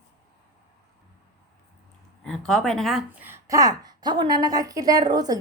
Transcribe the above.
ขอไปนะคะ ค่ะเขาคนนั้นนะคะ คิดและรู้สึก